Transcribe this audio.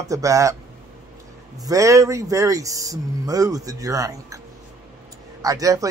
Off the bat, very, very smooth drink. I definitely